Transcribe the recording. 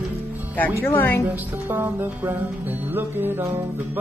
Back to your line. Rest upon the ground and look at all the